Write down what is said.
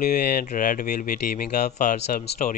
And Red will be teaming up for some story.